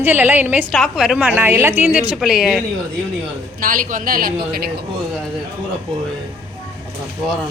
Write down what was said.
மஞ்சள் எல்லாம் இனிமேல் ஸ்டாக் வருமாண்ணா? எல்லாம் தீந்துருச்சு போலயே. ஈவினிங் வருது, ஈவினிங் வருது. நாளைக்கு வந்தா எல்லாருக்கும் கிடைக்கும். பூ, அது கூரைப்பூ, அப்புறம் தோரணம்.